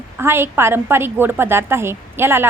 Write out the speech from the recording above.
हा एक पारंपरिक गोड पदार्थ आहे. याला.